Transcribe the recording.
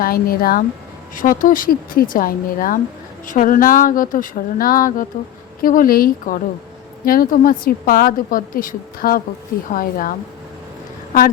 চাইনে রাম, শতসিদ্ধি চাইনে রাম, শরণাগত শরণাগত কেবল এই করো, যেন তোমার শ্রীপাদ পদ্মে শুদ্ধা ভক্তি হয় রাম। আর।